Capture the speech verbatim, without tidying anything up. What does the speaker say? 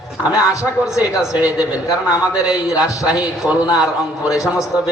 আমি আশা করছি এটা ছেড়ে দেবেন, কারণ আমাদের এই রাজশাহী, খুলনা, রংপুর এই সমস্ত।